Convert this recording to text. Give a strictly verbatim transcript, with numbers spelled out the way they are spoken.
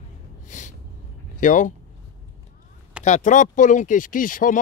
Jó? Tehát trappolunk és kis homok.